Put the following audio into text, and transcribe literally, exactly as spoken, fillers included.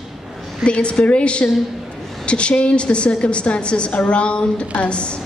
The inspiration to change the circumstances around us.